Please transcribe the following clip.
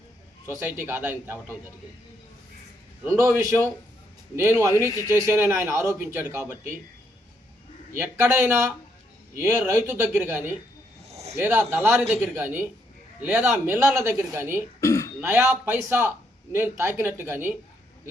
సొసైటీకి ఆదాయం తేవటం జరిగింది. రెండో విషయం, నేను అవినీతి చేశానని ఆయన ఆరోపించాడు కాబట్టి ఎక్కడైనా ఏ రైతు దగ్గర కానీ, లేదా దళారి దగ్గర కానీ, లేదా మిల్లర్ల దగ్గర కానీ నయా పైసా నేను తాకినట్టు కానీ.